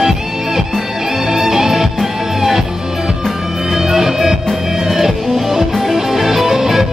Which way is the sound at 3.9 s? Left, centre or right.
Centre.